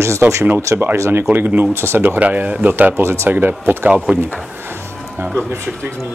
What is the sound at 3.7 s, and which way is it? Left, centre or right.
Speech, right.